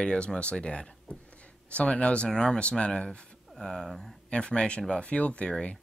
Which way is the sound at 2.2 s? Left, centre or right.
Centre.